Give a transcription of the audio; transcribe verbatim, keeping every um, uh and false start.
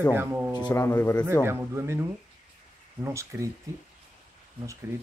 Abbiamo, ci saranno le variazioni. Noi abbiamo due menù non scritti, non scritti.